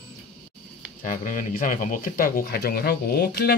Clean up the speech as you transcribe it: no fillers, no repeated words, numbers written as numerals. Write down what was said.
자, 그러면 2, 3회 반복했다고 가정을 하고.